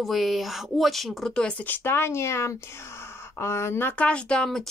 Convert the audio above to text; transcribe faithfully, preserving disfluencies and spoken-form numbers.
Очень крутое сочетание. На каждом